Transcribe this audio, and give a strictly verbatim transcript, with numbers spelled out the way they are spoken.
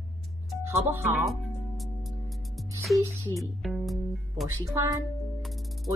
好不好？谢谢，我喜欢。我。